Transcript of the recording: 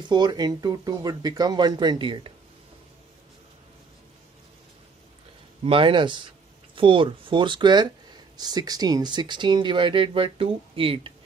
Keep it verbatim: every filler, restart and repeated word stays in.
four into two would become one twenty-eight minus four, four square sixteen, sixteen divided by two, eight.